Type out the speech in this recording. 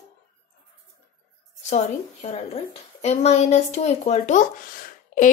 Sorry, here I'll write m minus 2 equal to